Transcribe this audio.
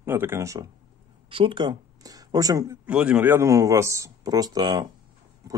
Ну, это, конечно, шутка. В общем, Владимир, я думаю, у вас просто.